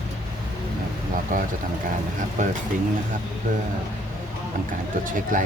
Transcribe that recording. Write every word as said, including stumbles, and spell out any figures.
เราก็จะทำการนะครับ เปิดซิงค์นะครับ เพื่อ ทำการตรวจเช็คลาย